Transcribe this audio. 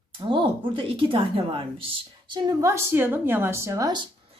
Oo, burada iki tane varmış. Şimdi başlayalım yavaş yavaş.